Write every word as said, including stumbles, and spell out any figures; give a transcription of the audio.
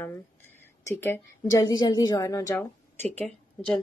ठीक है, जल्दी जल्दी ज्वाइन हो जाओ, ठीक है, जल्दी।